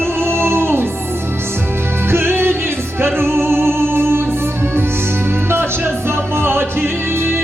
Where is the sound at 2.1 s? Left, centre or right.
Right.